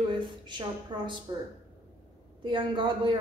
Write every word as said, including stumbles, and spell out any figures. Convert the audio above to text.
Doeth shall prosper. The ungodly